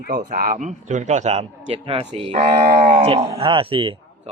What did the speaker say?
93 093 754 754